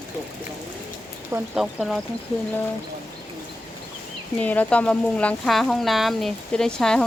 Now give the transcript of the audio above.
ฝนตกตลอดทั้งคืนเลย นี่เราต้องมามุงหลังคาห้องน้ำนี่ จะได้ใช้ห้อง